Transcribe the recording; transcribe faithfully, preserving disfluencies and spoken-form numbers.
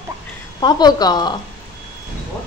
பாப்பாவுக்கா?